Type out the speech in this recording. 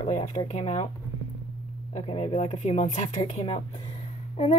After it came out. Okay, maybe like a few months after it came out. And they